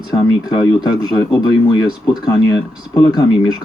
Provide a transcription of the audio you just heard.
Kraju także obejmuje spotkanie z Polakami mieszkającymi.